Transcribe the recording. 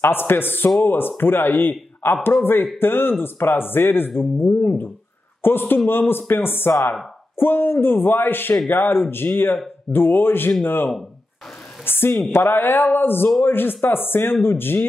As pessoas por aí aproveitando os prazeres do mundo, costumamos pensar: quando vai chegar o dia do hoje não? Sim, para elas hoje está sendo o dia.